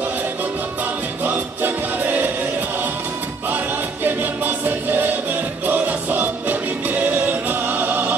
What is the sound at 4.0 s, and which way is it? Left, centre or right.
Music, right.